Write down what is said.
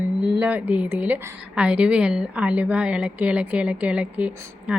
നല്ല രീതിയിൽ അലുവ ഇളക്കി ഇളക്കി ഇളക്കി ഇളക്കി.